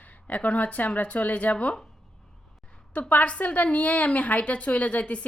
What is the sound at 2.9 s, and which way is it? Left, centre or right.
A woman's voice, left.